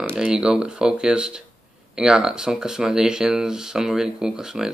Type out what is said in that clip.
There you go, it focused. I got some customizations, some really cool customizations.